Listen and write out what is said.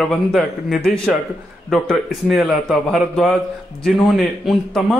प्रबंधक निदेशक डॉक्टर स्नेहलता भारद्वाज, जिन्होंने उन तमाम।